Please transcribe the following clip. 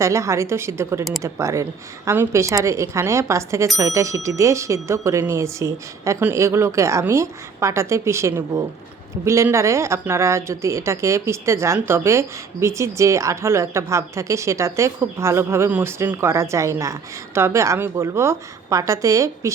চাইলে হাঁড়িতেও সিদ্ধ করে নিতে পারেন। আমি প্রেশারে এখানে 5 থেকে 6টা সিটি দিয়ে সিদ্ধ করে নিয়েছি। এখন এগুলোকে আমি পাটাতে পিষে নেব। ব্লেন্ডারে আপনারা যদি এটাকে পিষতে যান তবে বিচির যে আঠালো একটা ভাব থাকে সেটাতে খুব ভালোভাবে মসৃণ করা যায় না। তবে আমি বলবো পাটাতে।